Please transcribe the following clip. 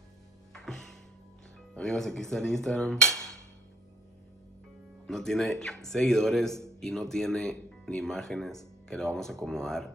Amigos, aquí está el Instagram. No tiene seguidores y no tiene ni imágenes que le vamos a acomodar.